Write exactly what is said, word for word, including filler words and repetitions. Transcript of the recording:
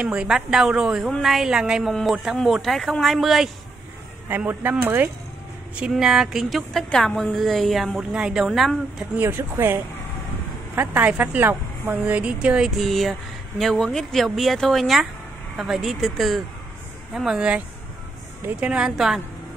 Mới bắt đầu rồi, hôm nay là ngày mùng một tháng một hai không hai mươi, ngày một năm mới. Xin kính chúc tất cả mọi người một ngày đầu năm thật nhiều sức khỏe, phát tài phát lộc. Mọi người đi chơi thì nhớ uống ít rượu bia thôi nhá, và phải đi từ từ nhá mọi người, để cho nó an toàn.